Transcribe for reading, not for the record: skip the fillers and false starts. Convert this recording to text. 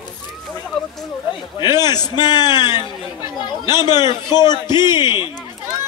Last man, number 14.